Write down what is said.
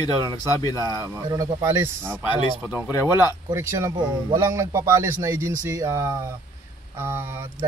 Daw na nagsabi na Pero nagpapalis. Paalis patungong Korea. Wala. Correction lang po. Walang nagpapalis na agency.